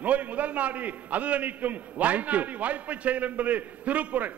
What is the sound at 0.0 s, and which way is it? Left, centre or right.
A man's voice, right.